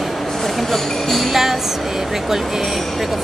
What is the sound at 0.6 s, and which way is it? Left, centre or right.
Speech, centre.